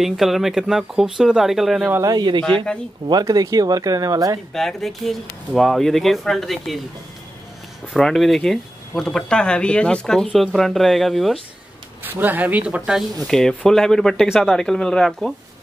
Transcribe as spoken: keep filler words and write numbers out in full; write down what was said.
Pink colour में कितना खूबसूरत आर्टिकल रहने वाला है। ये देखिए वर्क देखिए, वर्क रहने वाला है। बैक देखिए जी, वाह, ये देखिए फ्रंट देखिए जी, फ्रंट भी देखिए, और दुपट्टा हैवी है जिसका, खूबसूरत फ्रंट रहेगा व्यूअर्स, पूरा हैवी दुपट्टा जी। Okay, full heavy दुपट्टे के साथ आर्टिकल मिल रहा है आपको।